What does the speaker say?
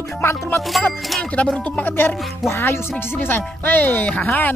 Mantul-mantul banget. Kita beruntung banget di hari ini. Wah, ayo sini sini sayang. Haha.